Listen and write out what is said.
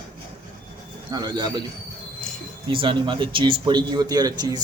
હાલો, જો આ બાજુ પીઝાની માથે ચીઝ પડી ગયું અત્યારે ચીઝ.